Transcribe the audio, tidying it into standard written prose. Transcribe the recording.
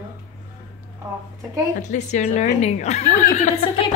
Oh, it's okay. At least you're learning. You will eat it, it's okay.